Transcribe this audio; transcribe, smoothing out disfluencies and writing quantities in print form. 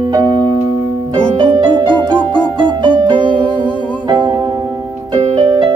Gu gu gu gu gu gu gu gu gu.